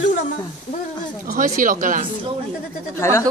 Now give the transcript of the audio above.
我開始錄㗎啦。係咯。